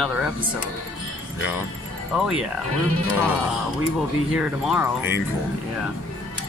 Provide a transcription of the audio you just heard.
Another episode. Yeah. Oh yeah, we will be here tomorrow. Painful. Yeah.